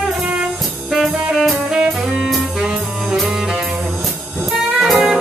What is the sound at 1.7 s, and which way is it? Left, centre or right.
Music, centre.